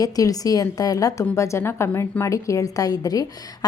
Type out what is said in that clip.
ತಿಳಿಸಿ ಅಂತ ಎಲ್ಲ ತುಂಬ ಜನ ಕಮೆಂಟ್ ಮಾಡಿ ಕೇಳ್ತಾ ಇದ್ರಿ.